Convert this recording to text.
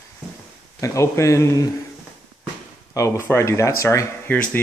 An open, oh, before I do that, sorry, here's the